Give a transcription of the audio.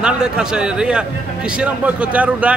De Cacería quisieran boicotear un